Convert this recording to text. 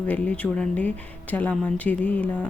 వెళ్ళి చూడండి, చాలా మంచిది. ఇలా.